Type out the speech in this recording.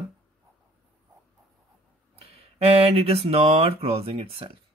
And it is not crossing itself.